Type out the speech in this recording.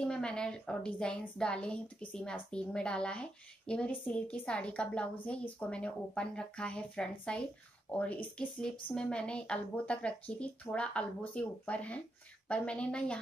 में मैंने डिज़ाइंस डाले हैं तो किसी में आस्तीन में डाला है। ये मेरी सिल्क की साड़ी का ब्लाउज़ है, इसको मैंने ओपन रखा है फ्रंट साइड और इसकी स्लीव्स में मैंने अल्बो तक रखी थी, थोड़ा अल्बो से ऊपर है, पर मैंने ना यहाँ।